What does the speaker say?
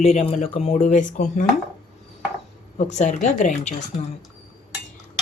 రెమ్మలు ఒక 3 వేసుకుంటున్నాను. ఒకసారిగా గ్రైండ్ చేస్తున్నాను.